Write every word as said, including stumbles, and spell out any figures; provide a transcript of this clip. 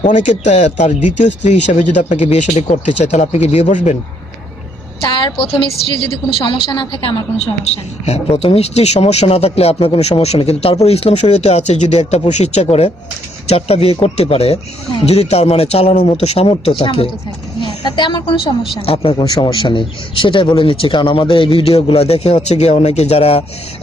অনেকে তা- তার দ্বিতীয় স্ত্রী হিসাবে যদি আপনাকে বিয়ে শাদী করতে চায়, তাহলে আপনি কি বিয়ে বসবেন? তার প্রথম স্ত্রী যদি কোনো সমস্যা না থাকে, আমার কোনো সমস্যা নেই। হ্যাঁ, প্রথম স্ত্রীর সমস্যা না থাকলে আপনার কোনো সমস্যা নেই, কিন্তু তারপরে ইসলাম শরীয়তে আছে যদি একটা পুরুষ ইচ্ছা করে চারটা বিয়ে করতে পারে, হ্যাঁ। যদি তার মানে চালানোর মতো সামর্থ্য থাকে। সামর্থ্য থাকে, হ্যাঁ, তাতে আমার কোনো সমস্যা নেই। আপনার কোনো সমস্যা নেই, সেটাই বলে নিচ্ছি। কারণ আমাদের এই ভিডিওগুলো দেখে হচ্ছে গিয়ে অনেকে যারা।